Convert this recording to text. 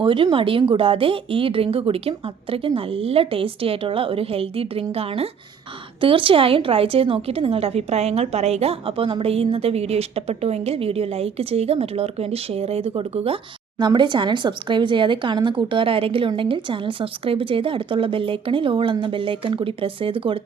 ഒരു മടിയും കൂടാതെ ഈ ഡ്രിങ്ക് കുടിക്കും. അത്രയ്ക്ക് നല്ല ടേസ്റ്റി ആയിട്ടുള്ള ഒരു ഹെൽത്തി ഡ്രിങ്കാണ്. തീർച്ചയായും ട്രൈ ചെയ്ത് നോക്കിയിട്ട് നിങ്ങളുടെ അഭിപ്രായങ്ങൾ പറയുക. അപ്പോൾ നമ്മുടെ ഈ ഇന്നത്തെ വീഡിയോ ഇഷ്ടപ്പെട്ടുവെങ്കിൽ വീഡിയോ ലൈക്ക് ചെയ്യുക, മറ്റുള്ളവർക്ക് വേണ്ടി ഷെയർ ചെയ്ത് കൊടുക്കുക. നമ്മുടെ ചാനൽ സബ്സ്ക്രൈബ് ചെയ്യാതെ കാണുന്ന കൂട്ടുകാർ ആരെങ്കിലും ഉണ്ടെങ്കിൽ ചാനൽ സബ്സ്ക്രൈബ് ചെയ്ത് അടുത്തുള്ള ബെല്ലൈക്കണിൽ ഓൾ എന്ന ബെല്ലൈക്കൺ കൂടി പ്രസ് ചെയ്ത് കൊടുത്ത്.